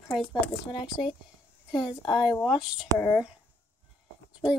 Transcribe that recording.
Surprised about this one actually, because I washed her. It's really